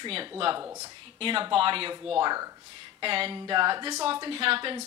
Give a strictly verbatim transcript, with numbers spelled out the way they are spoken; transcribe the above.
Levels in a body of water. And uh, this often happens.